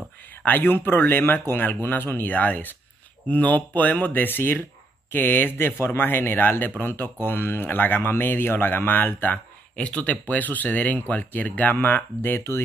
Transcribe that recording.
Hay un problema con algunas unidades. No podemos decir que es de forma general de pronto con la gama media o la gama alta. Esto te puede suceder en cualquier gama de tu